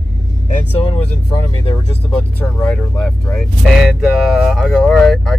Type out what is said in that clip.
And someone was in front of me. They were just about to turn right or left, right? And I go, all right, I